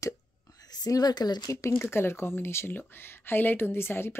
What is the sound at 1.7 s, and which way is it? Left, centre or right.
Speech, left.